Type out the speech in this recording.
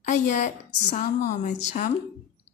Ayat sama macam.